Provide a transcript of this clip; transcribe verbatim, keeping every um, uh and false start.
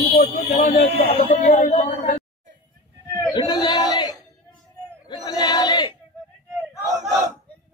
విడుదల చేయాలి, విడుదల చేయాలి.